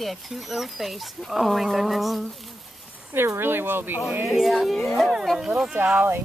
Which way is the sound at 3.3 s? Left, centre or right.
Right.